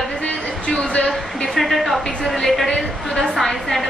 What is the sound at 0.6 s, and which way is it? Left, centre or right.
Speech, left.